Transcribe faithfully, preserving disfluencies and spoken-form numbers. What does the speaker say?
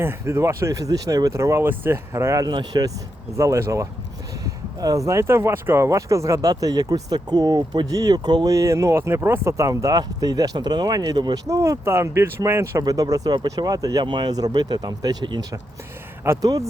Від вашої фізичної витривалості реально щось залежало. Е, Знаєте, важко, важко згадати якусь таку подію, коли, ну, от не просто там, да, ти йдеш на тренування і думаєш, ну там більш-менш, аби добре себе почувати, я маю зробити там те чи інше. А тут